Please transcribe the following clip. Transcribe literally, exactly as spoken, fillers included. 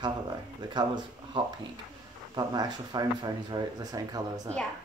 Cover though. The cover's hot pink, but my actual phone phone is very, the same colour as that. Yeah.